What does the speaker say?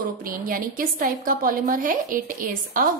Chloroprene, यानी किस type का पॉलीमर है? It is a